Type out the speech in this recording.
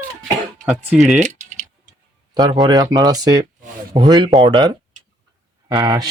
আর চিড়ে, তারপরে আপনার আছে হুইল পাউডার।